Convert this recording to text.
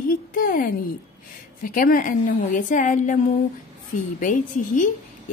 الثاني. فكما أنه يتعلم في بيته.